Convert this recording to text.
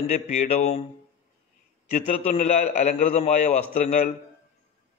പീഠവും ചിത്രത്തുന്നലാൽ അലങ്കൃതമായ വസ്ത്രങ്ങൾ.